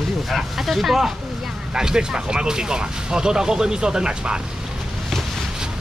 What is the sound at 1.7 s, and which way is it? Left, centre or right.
Speech, centre.